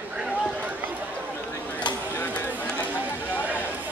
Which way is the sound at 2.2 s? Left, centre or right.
Centre.